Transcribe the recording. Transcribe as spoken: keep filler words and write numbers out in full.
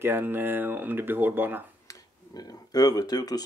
Om det blir hård bana. Övrigt utrustning.